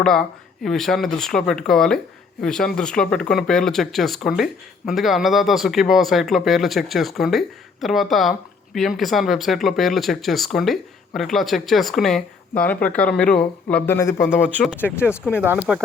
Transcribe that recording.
కూడా ఈ విషయాన్ని దృష్టిలో పెట్టుకోవాలి. ఈ విషయాన్ని దృష్టిలో పెట్టుకుని పేర్లు చెక్ చేసుకోండి. ముందుగా అన్నదాత సుఖీభవ సైట్లో పేర్లు చెక్ చేసుకోండి. తర్వాత పిఎం కిసాన్ వెబ్సైట్లో పేర్లు చెక్ చేసుకోండి. మరి ఇట్లా చెక్ చేసుకుని దాని ప్రకారం మీరు లబ్ధి అనేది పొందవచ్చు. చెక్ చేసుకుని దాని ప్రకారం.